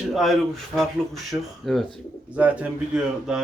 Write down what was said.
Ayrı kuş, farklı kuş yok. Evet. Zaten biliyor daha.